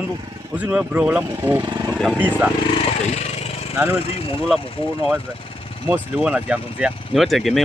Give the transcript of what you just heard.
Nũndũ ũsu nĩwe bro ũla mũkũũ. Okay. Kabisa. Okay. Na nĩwĩsĩ yu mũndũ ũla mũkũũ no wese mostly wona syandũ nzĩa. Nĩwe tegemeo.